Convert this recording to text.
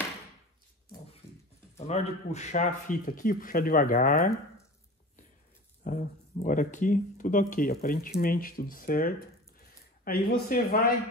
Ó o fio. Então, na hora de puxar a fita aqui, puxar devagar. Tá? Agora aqui, tudo ok, aparentemente tudo certo. Aí você vai